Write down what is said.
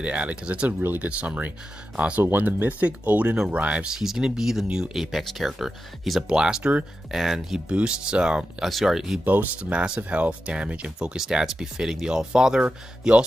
They added, because it's a really good summary. So when the mythic Odin arrives, he's going to be the new Apex character. He's a blaster, and he boasts massive health, damage, and focus stats befitting the Allfather. He also